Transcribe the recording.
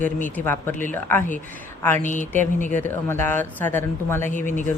मी इथे वापरलेलं आहे आणि त्या व्हिनेगर मला साधारण तुम्हाला हे व्हिनेगर.